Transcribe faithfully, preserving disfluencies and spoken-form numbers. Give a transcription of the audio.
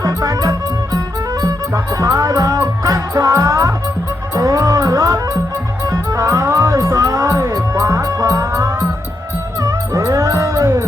แฟนๆครับ ดักซ้ายมาแข้งขวา โอ้ยล็อก ซ้ายซ้ายขวาขวา เอ้ย